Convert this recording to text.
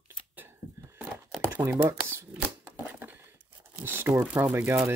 Like 20 bucks. The store probably got